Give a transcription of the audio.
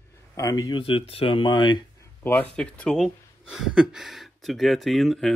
I'm using my plastic tool to get in.